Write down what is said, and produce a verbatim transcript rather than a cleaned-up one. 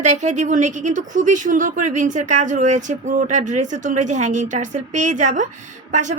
দেখাই দিব। নেকে কিন্তু খুবই সুন্দর করে বিনসের কাজ রয়েছে। পুরোটা ড্রেসে তোমরা এই যে হ্যাঙ্গিং টার্সেল পেয়ে যাবা। পাশাপাশি।